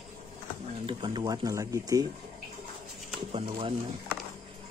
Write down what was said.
Nah, depan warna lagi ti. Depan warna.